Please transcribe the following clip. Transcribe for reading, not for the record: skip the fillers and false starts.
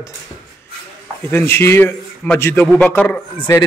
إذن شي مسجد أبو بكر زائد.